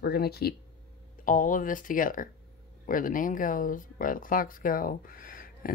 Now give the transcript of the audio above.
We're going to keep all of this together, where the name goes, where the clocks go, and